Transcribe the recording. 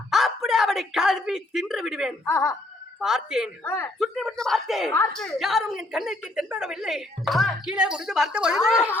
அப்படி அவனை கழுவி தின்று விடுவேன். பார்த்தேன், சுற்றி விட்டு பார்த்தேன், யாரும் என் கண்ணுக்கு தென்படவில்லை. கீழே குனிந்து பார்த்த பொழுது.